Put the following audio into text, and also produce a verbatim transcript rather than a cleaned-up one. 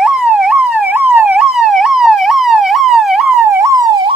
(no speech)